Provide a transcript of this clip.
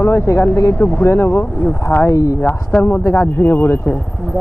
চলো সেখান থেকে একটু ঘুরে নেবো। ভাই রাস্তার মধ্যে গাছ ভেঙে পড়েছে।